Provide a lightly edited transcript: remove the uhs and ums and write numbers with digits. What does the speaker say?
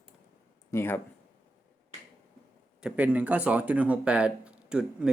นี่ครับ จะเป็น 192.168.